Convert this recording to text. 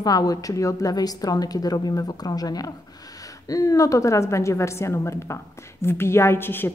Wały, czyli od lewej strony, kiedy robimy w okrążeniach. No to teraz będzie wersja numer 2. Wbijajcie się.